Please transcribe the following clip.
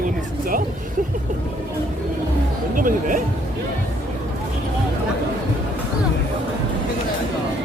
이거는 진짜? 랜덤이네?